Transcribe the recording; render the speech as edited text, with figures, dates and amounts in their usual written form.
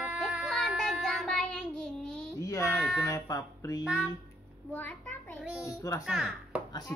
Itu ada gambar yang gini. Iya, itu namanya papri. Buat apa itu? Itu rasanya asin.